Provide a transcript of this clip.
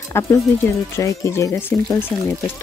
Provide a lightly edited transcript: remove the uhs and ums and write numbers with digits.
आप लोग भी ज़रूर ट्राई कीजिएगा। सिंपल सा मेरे पास।